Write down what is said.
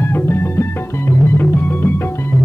(no speech)